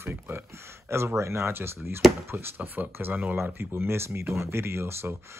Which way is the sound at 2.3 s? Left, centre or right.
Right.